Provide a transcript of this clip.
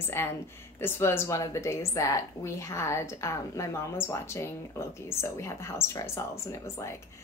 And this was one of the days that we had, my mom was watching Loki, so we had the house to ourselves, and it was like